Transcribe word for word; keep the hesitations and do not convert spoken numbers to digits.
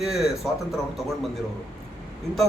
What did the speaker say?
ಸ್ವಾತಂತ್ರ್ಯವನ್ನು ತಗೊಂಡು ಬಂದಿರೋರು. ಇಂಥ.